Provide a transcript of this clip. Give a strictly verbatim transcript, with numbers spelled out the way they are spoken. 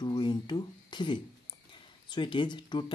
two into three. So it is two.